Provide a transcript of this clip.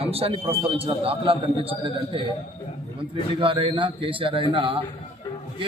అంశాన్ని ప్రస్తావించిన దాఖలాలు కనిపించట్లేదంటే రేవంత్ రెడ్డి గారైనా కేసీఆర్ అయినా ఒకే.